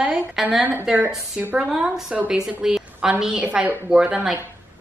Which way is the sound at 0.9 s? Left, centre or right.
Right.